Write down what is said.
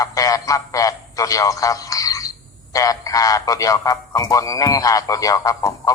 8มัก8ตัวเดียวครับ85ตัวเดียวครับ ข้างบน15ตัวเดียวครับผม